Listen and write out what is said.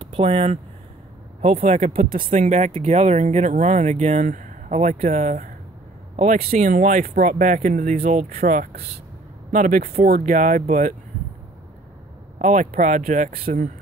Plan. Hopefully I could put this thing back together and get it running again. I like seeing life brought back into these old trucks. Not a big Ford guy, but I like projects, and